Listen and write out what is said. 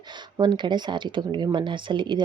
ಒಂದು ಕಡೆ ಸ್ಯಾರಿ ತೊಗೊಂಡ್ವಿ ಮನಾಸಲ್ಲಿ.